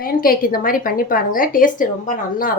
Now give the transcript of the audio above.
Pan cake இந்த மாதிரி பண்ணி பாருங்கள், டேஸ்ட்டு ரொம்ப நல்லா.